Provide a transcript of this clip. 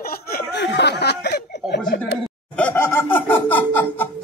Opposite.